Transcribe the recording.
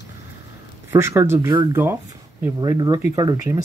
First cards of Jared Goff. We have a rated rookie card of Jameis.